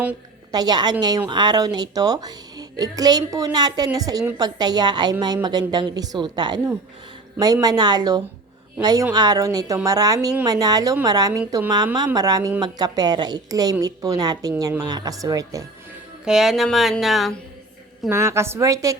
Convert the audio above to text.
Tayaan ngayong araw na ito. I-claim po natin na sa inyong pagtaya ay may magandang resulta. Ano? May manalo ngayong araw na ito. Maraming manalo, maraming tumama, maraming magkapera. I-claim it po natin yan, mga kaswerte. Kaya naman na mga kaswerte,